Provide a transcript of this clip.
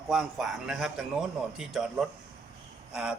กว้างขวางนะครับทางโน้นโน่นที่จอดรถ